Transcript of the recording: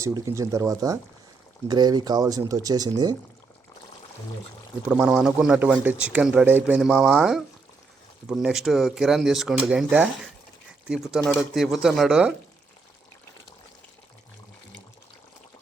ఉడికించిన తర్వాత గ్రేవీ కావాల్సినంత వచ్చేసింది. ఇప్పుడు మనం అనుకున్నటువంటి చికెన్ రెడీ అయిపోయింది మామా. ఇప్పుడు నెక్స్ట్ కిరణ్ తీసుకోండి గంట. తిప్పుతున్నాడు తిప్పుతున్నాడు.